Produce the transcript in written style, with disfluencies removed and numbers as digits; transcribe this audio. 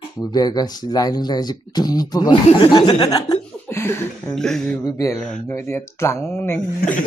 Bel ka lai nung dang zik tum pa ba. Bel no dia tlang neng.